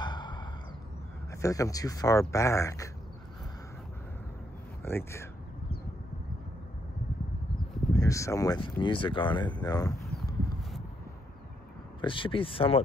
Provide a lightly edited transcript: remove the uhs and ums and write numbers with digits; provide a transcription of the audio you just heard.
I feel like I'm too far back. I think here's some with music on it, no. But it should be somewhat